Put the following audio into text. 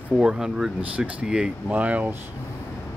468 miles.